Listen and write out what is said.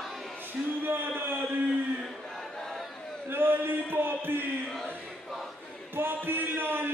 Sugar daddy, lollipoppy, poppy.